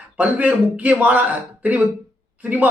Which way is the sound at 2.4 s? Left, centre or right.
Right.